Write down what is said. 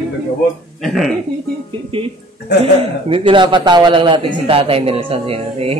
Hindi, pinapatawa lang natin si Tatay Nelson.